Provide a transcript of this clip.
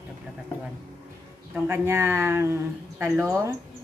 Ito Plagatuan. Itong kanyang talong.